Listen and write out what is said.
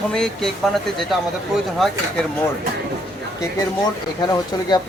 প্রথমে কেক বানাতে যেটা আমাদের প্রয়োজন হয় কেকের মোল্ড। কেকের মোল্ড এখানে হচ্ছে গিয়ে।